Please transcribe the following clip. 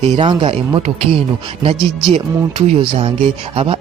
Era nga emmotoka eno nagiggye mu ntuuyo zange aba.